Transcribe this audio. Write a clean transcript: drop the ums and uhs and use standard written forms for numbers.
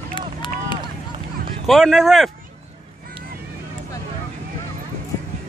Corner, ref.